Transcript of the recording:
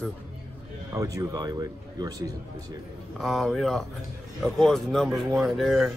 How would you evaluate your season this year? You know, of course, the numbers weren't there.